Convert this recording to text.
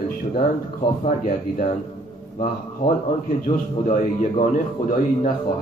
شدند کافر گردیدند و حال آنکه جز خدای یگانه خدایی نخواهد.